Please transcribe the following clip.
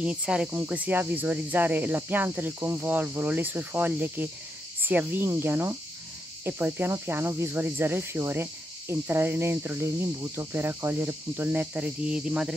Iniziare comunque sia a visualizzare la pianta del convolvolo, le sue foglie che si avvinghiano, e poi piano piano visualizzare il fiore, entrare dentro l'imbuto per raccogliere appunto il nettare di Madre